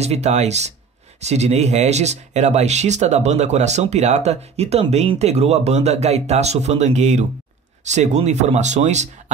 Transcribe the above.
Vitais. Sidney Regis era baixista da banda Coração Pirata e também integrou a banda Gaitaço Fandangueiro. Segundo informações,